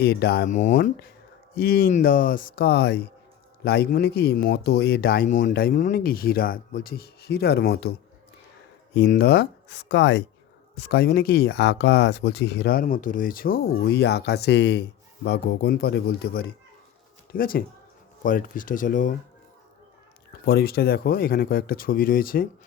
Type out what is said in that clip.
A diamond in the sky. Like মানে কি? মতো। এ ডায়মন্ড, ডায়মন্ড মানে কি? হীরা। বলছে হীরার মতো। In the sky, sky মানে কি? আকাশ। বলছি হীরার মতো রয়েছে ওই আকাশে বা গগন পারে বলতে পারি, ঠিক আছে? পরের পৃষ্ঠা চলো। পরের পৃষ্ঠা দেখো, এখানে কয়েকটা ছবি রয়েছে।